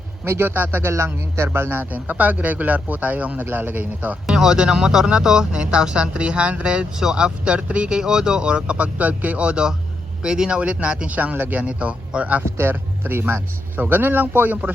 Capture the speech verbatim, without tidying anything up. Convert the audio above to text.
Medyo tatagal lang yung interval natin kapag regular po tayong naglalagay nito. Yung odo ng motor na to, nine thousand three hundred. So after three K odo or kapag twelve K odo, pwede na ulit natin siyang lagyan nito or after three months. So ganun lang po yung proseso.